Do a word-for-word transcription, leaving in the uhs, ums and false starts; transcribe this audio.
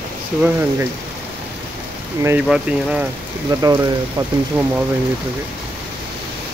சிவகங்கை இன்னைக்கு பார்த்தீங்கன்னா கிட்டத்தட்ட ஒரு பத்து நிமிஷமாக மழை பெஞ்சிட்ருக்கு.